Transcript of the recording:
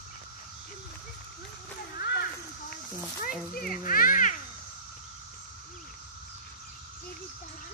They're everywhere.